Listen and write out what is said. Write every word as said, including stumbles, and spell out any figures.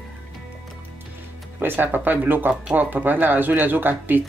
Pesa papa biloko ya propre, papa azolia, azoka.